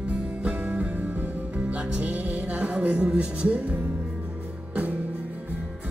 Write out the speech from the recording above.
Like chain, I know who this chain.